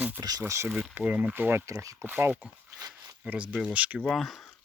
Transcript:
Прийшлося ще поремонтувати трохи копалку, розбило шківа.